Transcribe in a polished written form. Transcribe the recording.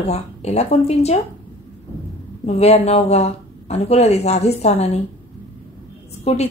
ఎలా కొనిపించావు? నువ్వే అన్నావుగా అనుకున్నది సాధిస్తానని. స్కూటీ.